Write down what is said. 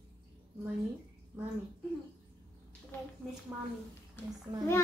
Money, mommy. Okay, Miss Mommy. Miss Mommy.